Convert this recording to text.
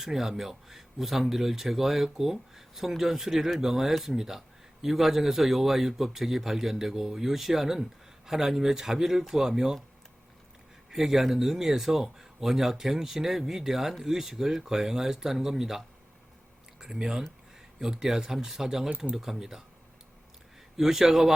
순회하며 우상들을 제거하였고 성전 수리를 명하였습니다. 이 과정에서 여호와의 율법책이 발견되고 요시야는 하나님의 자비를 구하며 회개하는 의미에서 언약 갱신의 위대한 의식을 거행하였다는 겁니다. 그러면 역대하 34장을 통독합니다. 요시야가